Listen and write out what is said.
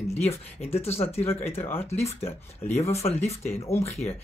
Leef, en dit is natuurlik uiteraard liefde, 'n lewe van liefde en omgee.